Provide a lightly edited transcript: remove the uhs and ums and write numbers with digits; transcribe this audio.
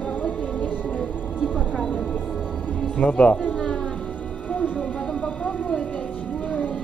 Травой перемешанную типа каннабис. Ну да. Естественно, хуже он потом попробует, и от чего.